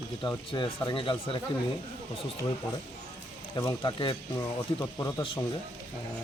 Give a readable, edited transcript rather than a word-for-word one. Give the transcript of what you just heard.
যেটা হচ্ছে সারেঙ্গা গার্লসের একটি মেয়ে অসুস্থ হয়ে পড়ে এবং তাকে অতি তৎপরতার সঙ্গে।